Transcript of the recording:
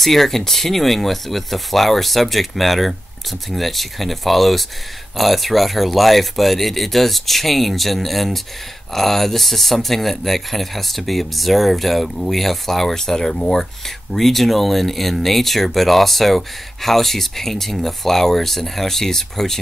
See her continuing with the flower subject matter, something that she kind of follows throughout her life, but it does change, and this is something that kind of has to be observed. We have flowers that are more regional in nature, but also how she's painting the flowers and how she's approaching.